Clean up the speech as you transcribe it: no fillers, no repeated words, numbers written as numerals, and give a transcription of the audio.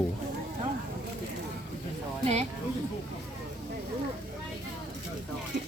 แหม